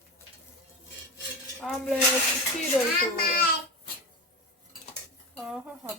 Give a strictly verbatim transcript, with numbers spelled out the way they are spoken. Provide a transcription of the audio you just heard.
Omelette ಸೀದೋಯ್ತು. ಆಹಾ.